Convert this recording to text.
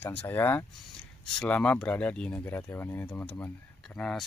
Saya selama berada di negara Taiwan ini teman-teman. Karena